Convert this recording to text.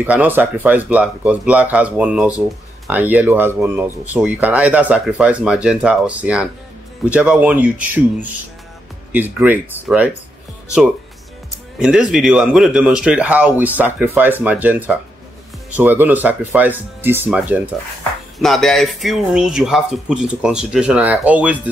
You cannot sacrifice black because black has one nozzle and yellow has one nozzle. So you can either sacrifice magenta or cyan. Whichever one you choose is great, right? So in this video, I'm going to demonstrate how we sacrifice magenta. So we're going to sacrifice this magenta. Now, there are a few rules you have to put into consideration, and I always